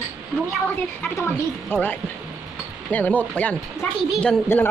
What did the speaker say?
Bumi ako kasi lapit akong mag-gig. Alright. Yan, remote. Ayan. Sa TV. Diyan lang.